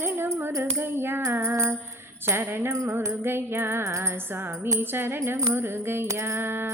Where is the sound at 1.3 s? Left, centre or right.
Right.